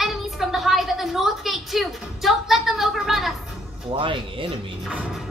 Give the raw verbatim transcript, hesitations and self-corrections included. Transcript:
Enemies from the hive at the north gate too. Don't let them overrun us. Flying enemies?